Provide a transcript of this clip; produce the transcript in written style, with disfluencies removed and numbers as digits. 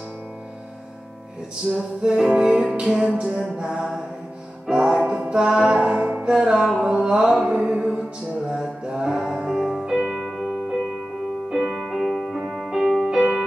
It's a thing you can't deny, like the fact that I will love you till I die.